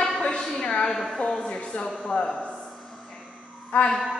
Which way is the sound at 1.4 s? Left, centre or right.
Left.